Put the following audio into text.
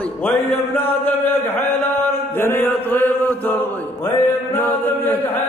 ويا ابن آدم يا كحيلان الدنيا تغيظ وترضي. ويا ابن آدم يا.